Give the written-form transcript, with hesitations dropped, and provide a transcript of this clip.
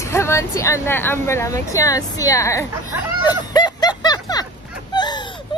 Auntie under umbrella, I can't see her.